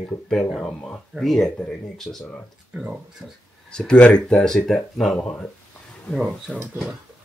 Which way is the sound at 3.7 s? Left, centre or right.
Centre.